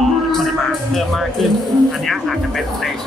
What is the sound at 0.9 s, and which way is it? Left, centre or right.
Speech, centre.